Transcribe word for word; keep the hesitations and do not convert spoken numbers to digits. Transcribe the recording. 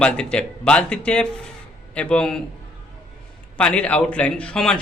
বালতির ট্যাপ বালতির ট্যাপ এবং পানির আউটলাইন সমান।